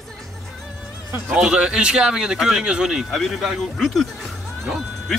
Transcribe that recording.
Al de inschrijving in de keuring is zo niet. Hebben jullie in België ook Bluetooth? Ja.